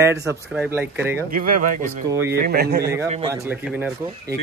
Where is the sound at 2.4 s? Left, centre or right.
Right.